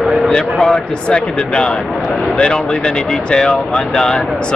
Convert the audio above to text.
Their product is second to none. They don't leave any detail undone.